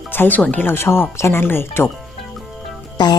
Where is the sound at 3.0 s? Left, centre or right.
Left.